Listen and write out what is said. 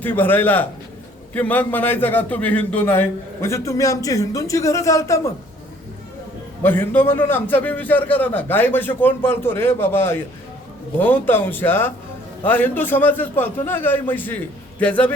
ती भरायला की मग म्हणायचं का तुम्ही हिंदू नाही? म्हणजे तुम्ही आमची हिंदूंची घरं चालता. मग मग हिंदू म्हणून आमचा बी विचार करा ना. गाय म्हशी कोण पाळतो रे बाबा? बहुतांशा हा हिंदू समाजच पाळतो ना गाय म्हशी. त्याचा बी.